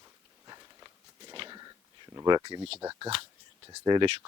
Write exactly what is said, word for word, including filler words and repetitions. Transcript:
Şunu bırakayım iki dakika. Testereyle şu.